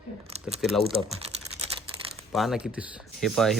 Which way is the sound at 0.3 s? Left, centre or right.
Right.